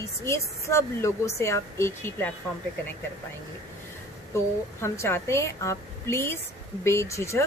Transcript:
ये सब लोगों से आप एक ही प्लेटफॉर्म पे कनेक्ट कर पाएंगे। तो हम चाहते हैं आप प्लीज़ बेझिझक।